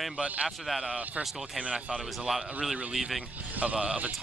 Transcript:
But after that first goal came in, I thought it was really relieving of a.